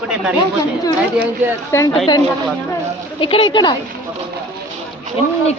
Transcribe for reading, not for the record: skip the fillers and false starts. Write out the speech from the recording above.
Cent cent ఇక్కడ ఇక్కడ. ఎన్ని.